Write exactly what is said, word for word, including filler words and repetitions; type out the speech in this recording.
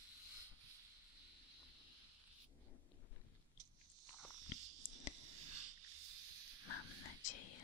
Mam nadzieję,